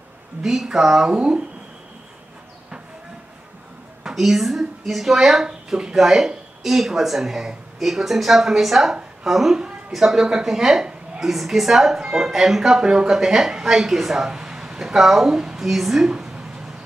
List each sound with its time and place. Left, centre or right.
0.4 s a woman's voice: centre
4.0 s a woman's voice: centre
16.1 s a sound: centre